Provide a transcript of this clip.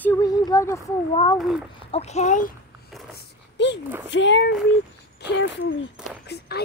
So we can go to Ferrari, okay? Be very carefully, because I